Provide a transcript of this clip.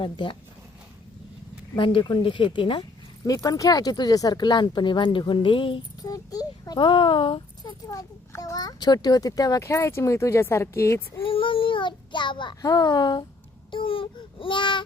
आराध्या भांडी कुंडी खेळते ना? मी पण खेळायची तुझ्यासारखं लहानपणी भांडी कुंडी. छोटी. हो. छोटी होती तेव्हा. छोटी होती तेव्हा खेळायची मी तुझ्यासारखीच. मी मम्मी होती तेव्हा. हो. तू म्या.